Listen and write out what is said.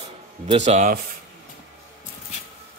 This off.